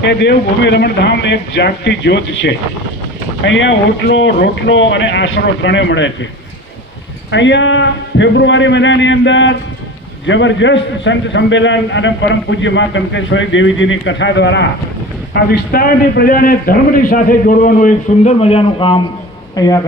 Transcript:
એ દેવભૂમિ રમણધામ એક જાગતી જ્યોત છે. અહીંયા ઓટલો, રોટલો અને આશરો ત્રણે મળે છે. અહીંયા ફેબ્રુઆરી મહિનાની અંદર જબરજસ્ત સંત સંમેલન અને પરમ પૂજ્ય મા કનકેશ્વરી દેવીજીની કથા દ્વારા આ વિસ્તારની પ્રજાને ધર્મની સાથે જોડવાનું એક સુંદર મજાનું કામ અહીંયા.